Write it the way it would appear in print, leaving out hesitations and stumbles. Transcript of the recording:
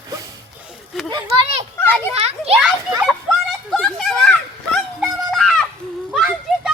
পরে। পরে তোকে সন্ধ্যাবেলা বলছি।